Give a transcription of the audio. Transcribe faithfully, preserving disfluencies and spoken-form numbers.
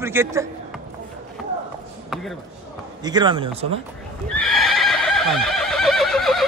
Pul ketdi? Yigirma. Yigirma million so'm. Mana.